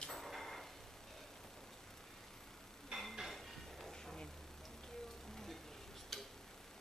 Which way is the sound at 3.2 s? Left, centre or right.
Centre.